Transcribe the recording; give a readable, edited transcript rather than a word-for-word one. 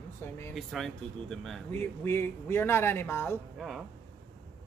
I mean, He's trying to do the math. We are not animal. Yeah.